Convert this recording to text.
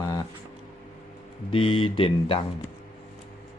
ดีเด่นดัง